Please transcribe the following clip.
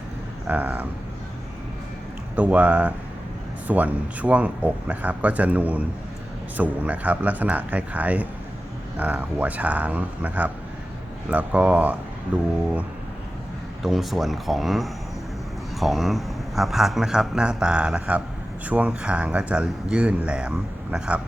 ตัว ส่วนช่วงอกนะครับก็จะนูน สูงนะครับ ลักษณะคล้ายๆหัวช้างนะครับ แล้วก็ดู ตรงส่วนของพระพักตร์นะครับ หน้าตานะครับ ช่วงคางก็จะยื่นแหลมนะครับ